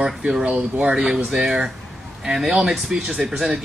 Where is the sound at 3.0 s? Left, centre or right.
Centre.